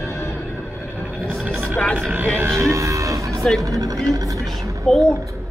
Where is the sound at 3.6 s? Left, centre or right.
Right.